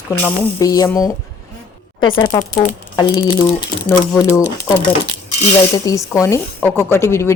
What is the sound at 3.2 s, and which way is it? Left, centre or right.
Speech, centre.